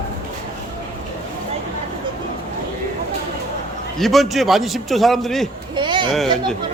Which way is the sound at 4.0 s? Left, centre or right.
Centre.